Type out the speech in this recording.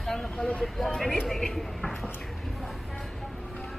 Nakalusot lang.